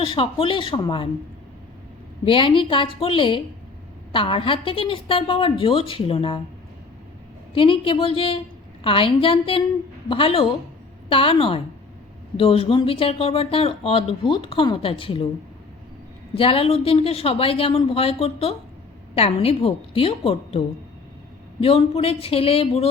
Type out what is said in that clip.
সকলে সমান। বেআইনি কাজ করলে তার হাত থেকে নিস্তার পাওয়ার জো ছিল না। তিনি কেবল যে আইন জানতেন ভালো তা নয়, দোষগুণ বিচার করবার তার অদ্ভুত ক্ষমতা ছিল। জালালউদ্দিনকে সবাই যেমন ভয় করত, তেমনই ভক্তিও করত। জৌনপুরের ছেলে বুড়ো।